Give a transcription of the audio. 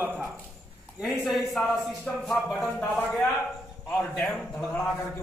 था, यहीं से ही सारा सिस्टम था, बटन दाबा गया और डैम धड़धड़ा करके।